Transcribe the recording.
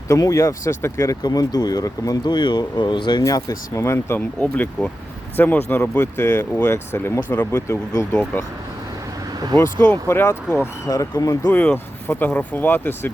Тому я все ж таки рекомендую зайнятися моментом обліку. Це можна робити у Excel, можна робити у Google Доках. В обов'язковому порядку рекомендую фотографувати собі.